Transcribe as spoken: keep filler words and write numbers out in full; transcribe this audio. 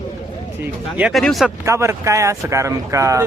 ठीक. एका दिवसात का बरं, काय असं कारण का?